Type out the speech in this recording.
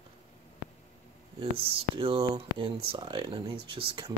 is still inside, and he's just coming.